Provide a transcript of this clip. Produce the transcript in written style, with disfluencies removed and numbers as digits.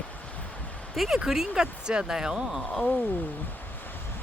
되게 그림 같잖아요. 어우.